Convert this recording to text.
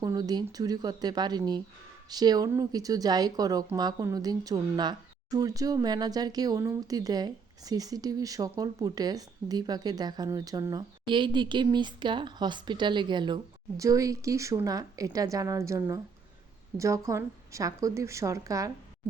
কোনোদিন চুরি করতে পারেনি। সে অন্য কিছু যাই করক, মা কোনোদিন চোর না। সূর্য ম্যানেজারকে অনুমতি দেয় সিসিটিভির সকল ফুটেজ দীপাকে দেখানোর জন্য। এইদিকে মিসকা হসপিটালে গেল জয়ী কি সোনা এটা জানার জন্য। যখন শাক্যদীপ সরকার।